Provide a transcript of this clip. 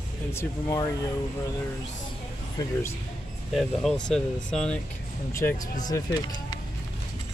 And Super Mario Brothers figures. They have the whole set of the Sonic from Czech Pacific.